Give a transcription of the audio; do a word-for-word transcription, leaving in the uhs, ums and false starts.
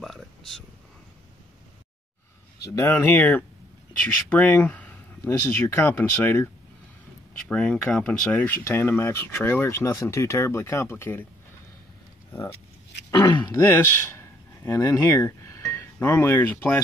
About it. So, so down here, it's your spring. This is your compensator. Spring compensator. It's a tandem axle trailer. It's nothing too terribly complicated. Uh, this and in here, normally there's a plastic.